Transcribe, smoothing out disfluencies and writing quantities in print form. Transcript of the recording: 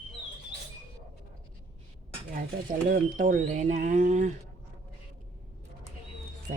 ยายก็จะเริ่มต้นเลยนะ ใส่